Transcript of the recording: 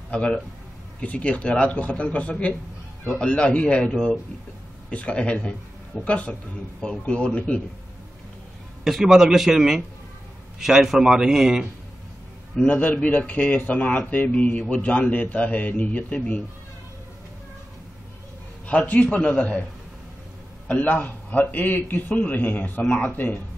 अगर किसी के इख्तियारात को ख़त्म कर सके तो अल्लाह ही है जो इसका अहल है, वो कर सकते हैं और कोई और नहीं है। इसके बाद अगले शेर में शायर फरमा रहे हैं, नज़र भी रखे समाअतें भी, वो जान लेता है नीयतें भी। हर चीज़ पर नज़र है, अल्लाह हर एक की सुन रहे हैं समाअतें।